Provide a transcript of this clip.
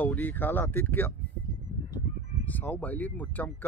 Đi khá là tiết kiệm, 6-7 lít 100 cây.